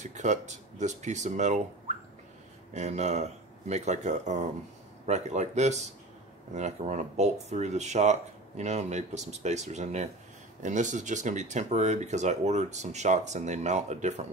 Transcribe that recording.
To cut this piece of metal and make like a bracket like this, and then I can run a bolt through the shock, you know, and maybe put some spacers in there. And this is just going to be temporary because I ordered some shocks and they mount a different